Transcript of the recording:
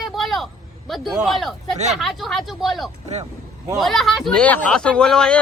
બોલો, બધું બોલો, સચ્ચા હાચું હાચું બોલો. પ્રેમ. બોલો હાચું. ને હાસુ બોલવા.